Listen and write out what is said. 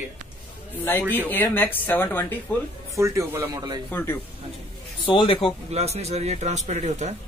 Nike Air Max 720 full tube वाला model है। Full tube. हाँ जी। सोल देखो, ग्लास नहीं सर, ये ट्रांसपेरेंट होता है।